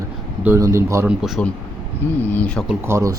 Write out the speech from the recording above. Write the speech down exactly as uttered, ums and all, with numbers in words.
দৈনন্দিন ভরণ পোষণ, সকল খরচ।